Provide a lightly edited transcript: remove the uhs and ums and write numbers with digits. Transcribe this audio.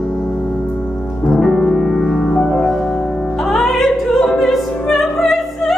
I do misrepresent.